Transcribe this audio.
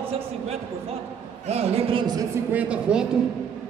150 por foto? Ah, lembrando, 150 foto.